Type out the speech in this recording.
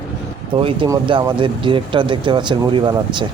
তো ইতিমধ্যে আমাদের ডিরেক্টর দেখতে পাচ্ছেন মুড়ি বানাচ্ছে।